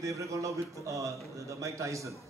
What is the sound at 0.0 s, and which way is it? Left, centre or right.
A woman's voice, right.